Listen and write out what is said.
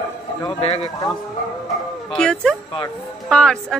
এটাও ব্যাগ একটা। কি হচ্ছে? পার্স। পার্স।